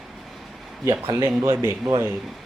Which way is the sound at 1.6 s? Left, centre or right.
Right.